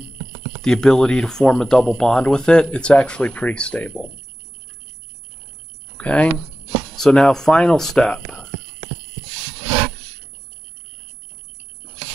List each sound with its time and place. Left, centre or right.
0.6 s speech: centre
5.9 s speech: left
7.0 s speech: centre